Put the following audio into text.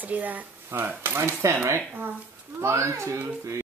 To do that. All right, mine's 10, right? Uh-huh. 1, 2, 3.